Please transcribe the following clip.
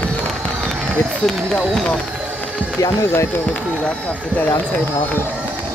Jetzt finden die da oben noch die andere Seite, wo ich gesagt habe, mit der Anzeigetafel.